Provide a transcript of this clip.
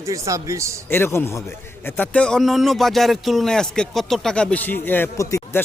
25-26 এরকম হবে। তাতে অন্য অন্য বাজারের তুলনায় আজকে কত টাকা বেশি প্রতি?